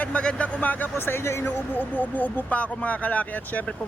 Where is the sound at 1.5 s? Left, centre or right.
Left.